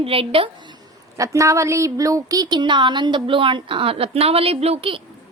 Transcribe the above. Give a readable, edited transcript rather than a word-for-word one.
Red, రత్నావళి బ్లూకి కింద ఆనంద్ బ్లూ, రత్నావళి బ్లూకి.